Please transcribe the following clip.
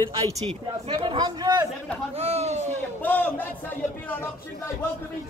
80. 700! 700 here. Boom! That's how you bid on auction day. Welcome in.